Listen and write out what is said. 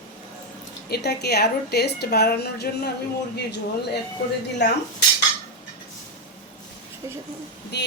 এটাকে আরও টেস্ট বাড়ানোর জন্য আমি মুরগির ঝোল অ্যাড করে দিলাম। দিয়ে।